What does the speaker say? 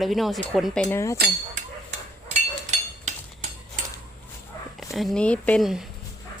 แล้วพี่น้องสิขนไปนะจ้ะ อันนี้เป็น